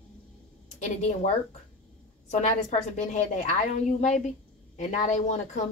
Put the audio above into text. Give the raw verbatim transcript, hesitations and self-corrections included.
And it didn't work. So now this person been had their eye on you maybe. And now they wanna come.